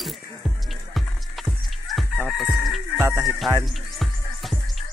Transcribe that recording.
Tapos tatahipan.